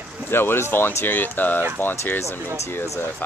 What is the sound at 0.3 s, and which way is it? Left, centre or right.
Speech, left.